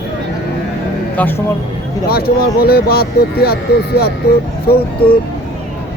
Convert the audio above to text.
Customer? Customer বলে 72, 73, 74, 70।